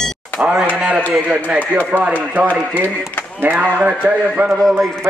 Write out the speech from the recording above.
I reckon that'll be a good match. You're fighting Tiny Tim. Now, I'm going to tell you in front of all these people.